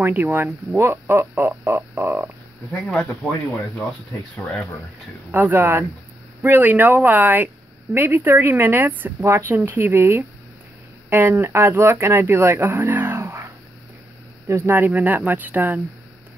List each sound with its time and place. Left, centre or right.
0.0 s speech: right
5.3 s speech: right
14.5 s speech: right